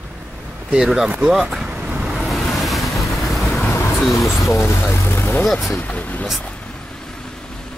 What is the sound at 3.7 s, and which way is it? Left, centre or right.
Vehicle, left.